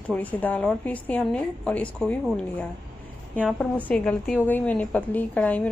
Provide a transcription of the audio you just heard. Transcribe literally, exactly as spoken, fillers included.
थोड़ी सी दाल और पीस दी हमने और इसको भी भून लिया। यहाँ पर मुझसे गलती हो गई, मैंने पतली कढ़ाई में।